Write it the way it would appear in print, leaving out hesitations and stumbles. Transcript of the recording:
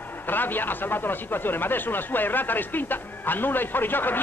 Travia ha salvato la situazione, ma adesso una sua errata respinta annulla il fuorigioco di